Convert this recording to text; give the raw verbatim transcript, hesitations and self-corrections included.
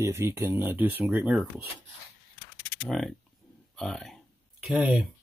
See if he can uh, do some great miracles. All right. Bye. Okay.